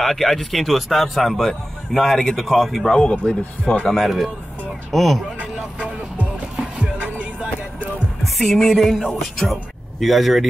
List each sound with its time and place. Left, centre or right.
0.0 s speech: centre
4.0 s speech: centre
6.8 s music: right
8.4 s a man's voice: centre